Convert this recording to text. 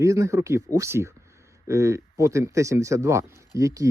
Різних років у всіх. Потім Т-72, які